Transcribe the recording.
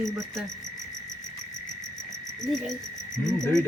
ভর্তা। দুইটাই। দুইটা।